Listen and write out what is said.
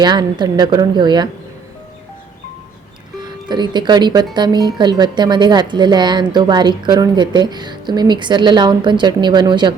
आणि थंड करून घेऊया. तर इथे कढीपत्ता मी खलबत्त्यामध्ये घातलेला आहे आणि तो बारीक करून घेते. तुम्ही मिक्सरला लावून पण चटणी बनवू शकता.